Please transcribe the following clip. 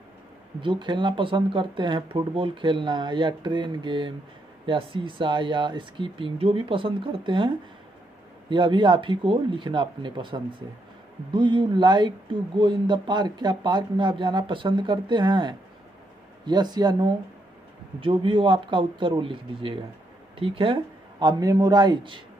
जो खेलना पसंद करते हैं, फुटबॉल खेलना या ट्रेन गेम या सीसा या स्कीपिंग, जो भी पसंद करते हैं यह भी आप ही को लिखना अपने पसंद से। Do you like to go in the park? क्या पार्क में आप जाना पसंद करते हैं? यस या नो, जो भी हो आपका उत्तर वो लिख दीजिएगा, ठीक है। अब मेमोराइज।